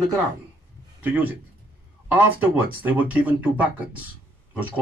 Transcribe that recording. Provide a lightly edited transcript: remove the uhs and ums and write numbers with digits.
The ground to use it. Afterwards, they were given two buckets. It was called.